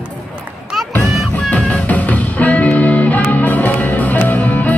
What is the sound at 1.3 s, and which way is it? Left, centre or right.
Music, left.